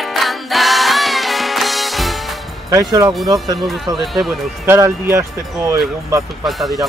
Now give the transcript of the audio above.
Kaixo lagunok, zer moduz zaudete? Bueno, Euskaraldia hasteko egun batzuk falta dira.